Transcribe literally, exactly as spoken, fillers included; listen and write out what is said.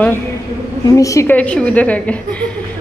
मिशी का एक शू इधर रह गया।